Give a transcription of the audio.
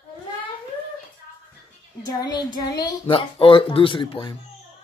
Johnny Johnny. ना, और दूसरी पोएम।